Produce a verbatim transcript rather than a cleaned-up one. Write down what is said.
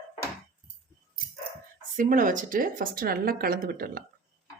சிம்மில் வச்சுட்டு ஃபஸ்ட்டு நல்லா கலந்து விட்டுடலாம்.